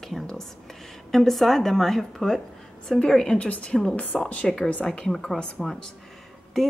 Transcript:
Candles. And beside them I have put some very interesting little salt shakers I came across once.